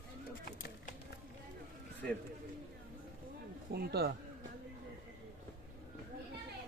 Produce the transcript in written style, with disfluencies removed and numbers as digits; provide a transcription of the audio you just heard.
Save. কোনটা?